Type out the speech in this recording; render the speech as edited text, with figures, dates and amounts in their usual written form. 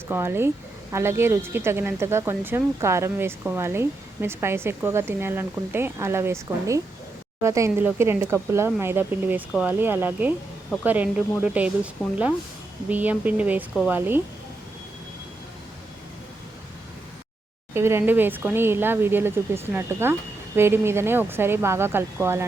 వేసుకోవాలి. అలాగే రుచికి తగినంతగా కొంచెం కారం వేసుకోవాలి. మీరు స్పైస్ ఎక్కువగా తినాలనుకుంటే అలా వేసుకోండి. తర్వాత ఇందులోకి 2 కప్పుల మైదా పిండి వేసుకోవాలి. అలాగే ఒక 2-3 టేబుల్ స్పూన్ల బియ్యం పిండి వేసుకోవాలి. ఇవి రెండు వేసుకొని ఇలా వీడియోలో చూపిస్తున్నట్టుగా వేడి మీదనే ఒకసారి బాగా కలుపుకోవాలి.